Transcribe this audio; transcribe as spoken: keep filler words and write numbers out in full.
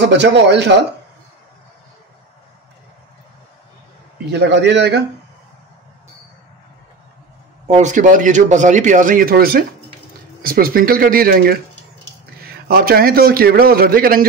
बचा हुआ ऑयल था ये लगा दिया जाएगा और उसके बाद ये जो बाजारी प्याज हैं ये थोड़े से इस पर स्प्रिंकल कर दिए जाएंगे। आप चाहें तो केवड़ा और जर्दे का रंग।